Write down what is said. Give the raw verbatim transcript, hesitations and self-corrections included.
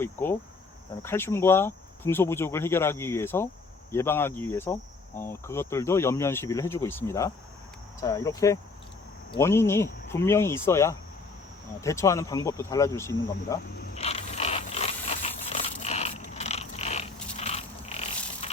있고, 그다음에 칼슘과 붕소 부족을 해결하기 위해서, 예방하기 위해서 어, 그것들도 엽면 시비를 해주고 있습니다. 자, 이렇게 원인이 분명히 있어야 어, 대처하는 방법도 달라질 수 있는 겁니다.